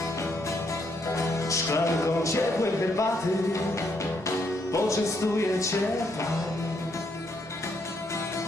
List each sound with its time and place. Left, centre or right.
1.0 s music: left
4.7 s music: left